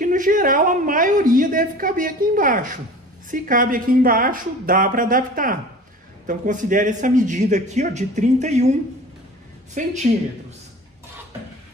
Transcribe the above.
E no geral a maioria deve caber aqui embaixo. Se cabe aqui embaixo, dá para adaptar. Então considere essa medida aqui, ó, de 31 centímetros.